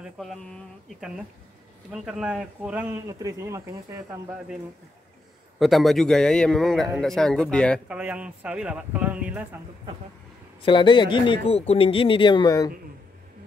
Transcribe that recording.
Dari kolam ikan lah. Cuman karena kurang nutrisinya makanya saya tambah ADM. Oh, tambah juga ya, iya memang enggak sanggup dia. Kalau yang sawi lah Pak, kalau nila sanggup apa? Selada ya gini, kuning gini dia memang.